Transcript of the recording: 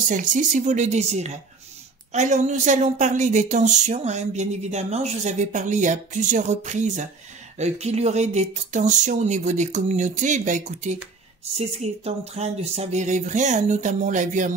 Celle-ci si vous le désirez. Alors nous allons parler des tensions, hein, bien évidemment. Je vous avais parlé à plusieurs reprises qu'il y aurait des tensions au niveau des communautés. Ben écoutez, c'est ce qui est en train de s'avérer vrai, hein, notamment on l'a vu à